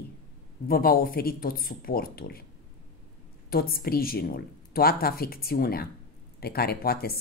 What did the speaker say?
Vă va oferi tot suportul, tot sprijinul, toată afecțiunea pe care poate să